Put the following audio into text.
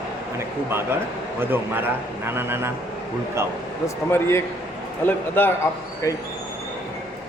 અને ખૂબ આગળ વધો, મારા નાના નાના ભૂલકાઓ. બસ, તમારી એક અલગ અદા આપ કંઈક.